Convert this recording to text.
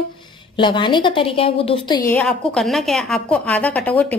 लगाने का तरीका है वो दोस्तों ये है, आपको करना क्या है, आपको आधा कटा हुआ।